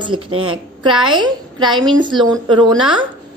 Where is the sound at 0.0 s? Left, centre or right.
Centre.